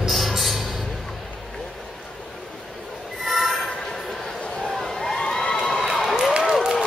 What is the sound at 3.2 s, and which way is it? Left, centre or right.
Train, centre.